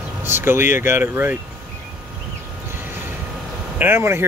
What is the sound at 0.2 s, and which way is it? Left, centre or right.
Speech, right.